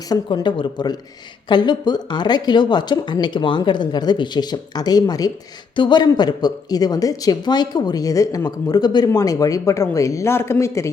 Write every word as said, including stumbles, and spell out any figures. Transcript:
அம்சம் கொண்ட ஒரு பொருள். கல்லுப்பு அரை கிலோவாச்சும் அன்னைக்கு வாங்குறதுங்கிறது விசேஷம். அதே மாதிரி துவரம் பருப்பு, இது வந்து செவ்வாய்க்கு உரியது. நமக்கு முருகப்பெருமானை வழிபடுறவங்க எல்லாருக்குமே தெரியும்.